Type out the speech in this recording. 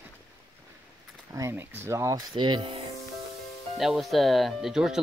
I am exhausted. That was the Georgia.